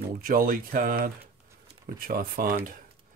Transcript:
Jolly card, which I find